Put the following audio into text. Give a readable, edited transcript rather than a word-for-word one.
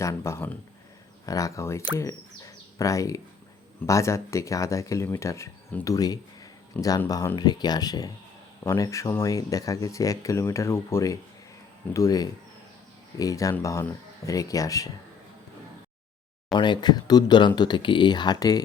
যানবাহন রাখা হয়েছে। প্রায় বাজার থেকে আধা কিলোমিটার দূরে যানবাহন রেখে আসে। অনেক সময় দেখা গেছে 1 কিলোমিটার উপরে দূরে এই যানবাহন রেখে আসে। অনেক দূর দূরান্ত থেকে এই হাটে।